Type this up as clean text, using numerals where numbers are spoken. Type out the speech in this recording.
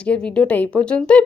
আজকের ভিডিওটা এই পর্যন্তই।